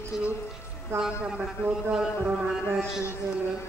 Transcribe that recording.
Duncan MacLeoddal, a román versenyzőnő.